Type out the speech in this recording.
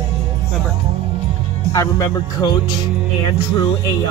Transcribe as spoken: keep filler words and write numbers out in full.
Remember, I remember Coach Andrew A.